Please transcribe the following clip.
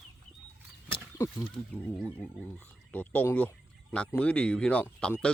ตัวตรงอยู่ หนักมือดีอยู่พี่น้องตำตึก